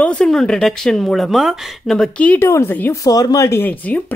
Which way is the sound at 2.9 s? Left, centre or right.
Left.